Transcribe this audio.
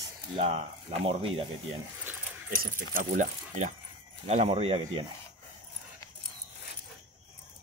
La mordida que tiene. Es espectacular. Mirá, mirá la mordida que tiene.